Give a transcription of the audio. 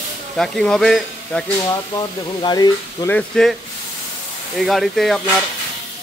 Packing হবে। Packing হওয়ার পর দেখুন গাড়ি চলে এসছে। এই গাড়িতে আপনার।